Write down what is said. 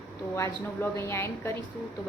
તો આજનો બ્લોગ અહીંયા એન્ડ કરીશું. તો.